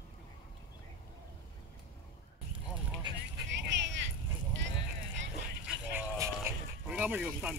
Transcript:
佢啱啱要唔得。